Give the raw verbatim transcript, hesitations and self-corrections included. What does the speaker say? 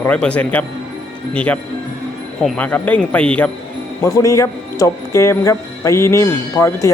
ร้อยเปอร์เซ็นต์ครับ นี่ครับ ผมมาครับเด้งตีครับมวยคู่นี้ครับจบเกมครับตีนิ่มพลอยวิทยา